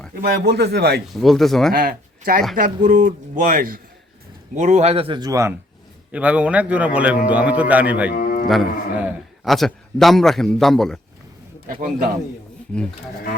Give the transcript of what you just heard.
এ ভাই বলতেছে ভাই। বলতেছো না? হ্যাঁ, চার দাঁত গরুর বয়স, গরু হয়ে যাচ্ছে জুয়ান, এভাবে অনেক জনে বলে, কিন্তু আমি তো জানি ভাই। জানেন। হ্যাঁ। আচ্ছা, দাম রাখেন, দাম বলেন। এখন দাম।